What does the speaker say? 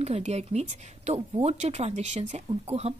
कर दिया it means, तो वो जो ट्रांजेक्शन है उनको हम